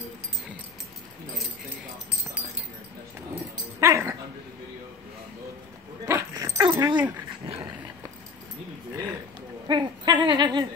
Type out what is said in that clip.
You know, those things off the side if you're in desktop mode, or under the video if you're on mobile. We're gonna connect mini big boy.